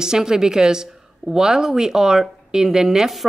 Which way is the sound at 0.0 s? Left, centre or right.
Right.